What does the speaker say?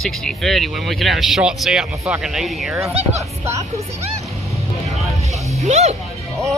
60-30 when we can have shots out in the fucking eating area. Has it got sparkles in it? Look!